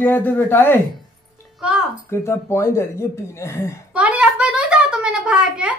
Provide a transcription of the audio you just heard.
ये तो बेटा है। का? कितना पानी दे दिए, पीने है। पानी अब्बे नहीं दओ तो मैंने भर के।